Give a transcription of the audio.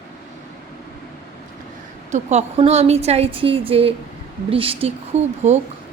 তো কখনো আমি চাইছি যে বৃষ্টি খুব হোক।